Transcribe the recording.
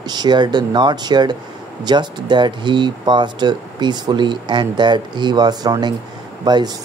Shared, not shared, just that he passed peacefully and that he was surrounded by his.